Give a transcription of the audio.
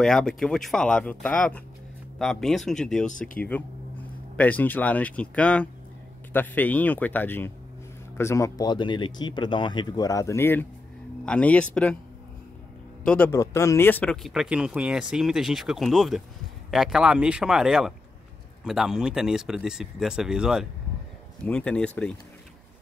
Goiaba aqui eu vou te falar, viu? Tá uma bênção de Deus isso aqui, viu? Pezinho de laranja quincã, que tá feinho, coitadinho. Vou fazer uma poda nele aqui pra dar uma revigorada nele. A nêspera, toda brotando. Nêspera, pra quem não conhece aí, muita gente fica com dúvida, é aquela ameixa amarela. Vai dar muita nêspera dessa vez, olha. Muita nêspera aí.